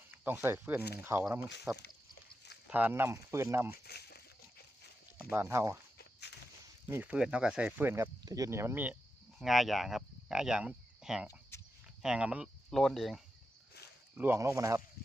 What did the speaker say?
ต้องใส่ฟืนหนึ่งเขาน้ำครับ ทานน้ำฟืนน้ำ บ้านเฮา มีฟืนเขาก็ใส่ฟืนครับแต่อยุดนี้มันมีงาอย่างครับงาอย่างมันแห้ง แห้งอะมันโลนเอง ล่วงลงมานะครับ